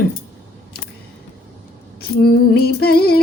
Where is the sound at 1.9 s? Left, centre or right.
Left.